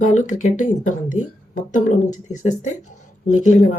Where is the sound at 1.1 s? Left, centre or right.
Left.